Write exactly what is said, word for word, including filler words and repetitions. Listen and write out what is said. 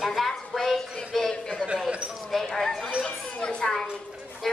And that's way too big for the babies. They are teeny, teeny tiny. They're